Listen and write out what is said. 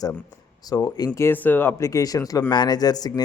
So in case అప్లికేషన్స్లో manager signature.